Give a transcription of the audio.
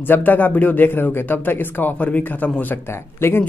जब तक आप वीडियो देख रहे होगे तब तक इसका ऑफर भी खत्म हो सकता है, लेकिन।